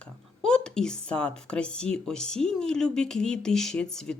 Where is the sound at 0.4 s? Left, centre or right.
Centre.